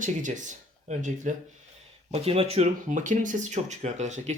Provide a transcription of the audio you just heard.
Çekeceğiz. Öncelikle makinemi açıyorum. Makinemin sesi çok çıkıyor arkadaşlar.